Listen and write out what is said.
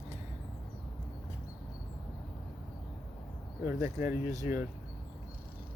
Ördekler yüzüyor.